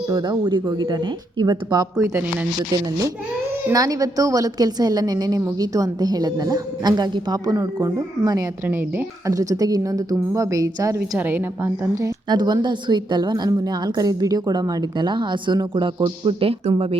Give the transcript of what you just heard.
ಹೋದ, ಊರಿಗೆ ಹೋಗಿದ್ದಾನೆ. ಇವತ್ತು ಪಾಪು ಇದ್ದಾನೆ ನನ್ನ ಜೊತೆಯಲ್ಲಿ. ನಾನಿವತ್ತು ಹೊಲದ ಕೆಲಸ ಎಲ್ಲ ನೆನ್ನೆನೆ ಮುಗೀತು ಅಂತ ಹೇಳಿದ್ನಲ್ಲ, ಹಂಗಾಗಿ ಪಾಪು ನೋಡಿಕೊಂಡು ಮನೆ ಹತ್ರನೇ ಇದ್ದೆ. ಅದ್ರ ಜೊತೆಗೆ ಇನ್ನೊಂದು ತುಂಬ ಬೇಜಾರು ವಿಚಾರ ಏನಪ್ಪ ಅಂತಂದರೆ, ಅದು ಒಂದು ಹಸು ಇತ್ತಲ್ವ, ನಾನು ಮೊನ್ನೆ ಹಾಲು ಕರಿಯೋದು ವಿಡಿಯೋ ಕೂಡ ಮಾಡಿದ್ನಲ್ಲ, ಆ ಹಸುನು ಕೂಡ ಕೊಟ್ಬಿಟ್ಟೆ. ತುಂಬ.